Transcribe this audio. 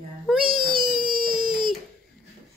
Whee!